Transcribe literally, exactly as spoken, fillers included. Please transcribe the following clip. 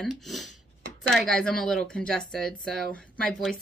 Sorry guys, I'm a little congested, so my voice